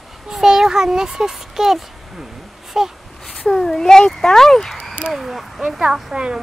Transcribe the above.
Se, Johannes husker. Se, fugler der. Marie, jeg tar også en.